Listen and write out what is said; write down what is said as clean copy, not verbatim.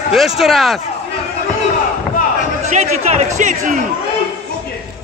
Jeszcze raz! Siedzi, Czarek, siedzi!